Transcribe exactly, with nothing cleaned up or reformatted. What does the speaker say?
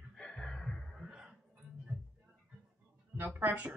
No pressure.